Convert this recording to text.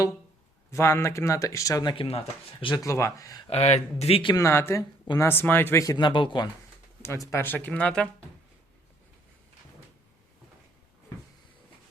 Ванна кімната і ще одна кімната житлова. Дві кімнати у нас мають вихід на балкон. Ось перша кімната.